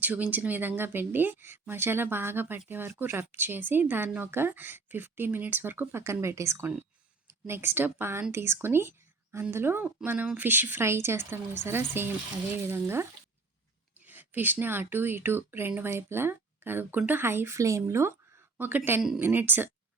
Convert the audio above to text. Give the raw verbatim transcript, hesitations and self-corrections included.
చూపించిన విధంగా పెట్టి మసాలా బాగా పట్టే వరకు రబ్ చేసి దాన్ని ఒక ఫిఫ్టీన్ మినిట్స్ వరకు పక్కన పెట్టేసుకోండి. నెక్స్ట్ పాన్ తీసుకుని అందులో మనం ఫిష్ ఫ్రై చేస్తాం చూసారా, సేమ్ అదే విధంగా ఫిష్ని అటు ఇటు రెండు వైపులా కదుపుకుంటూ హై ఫ్లేమ్లో ఒక టెన్ మినిట్స్.